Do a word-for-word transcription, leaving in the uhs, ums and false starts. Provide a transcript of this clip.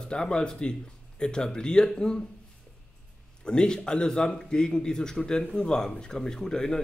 Damals die Etablierten nicht allesamt gegen diese Studenten waren. Ich kann mich gut erinnern,